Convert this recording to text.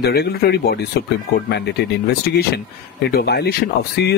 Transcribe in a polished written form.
The regulatory body Supreme Court mandated investigation into a violation of serious